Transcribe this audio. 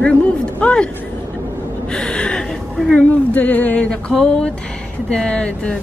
Removed all. Removed the coat, the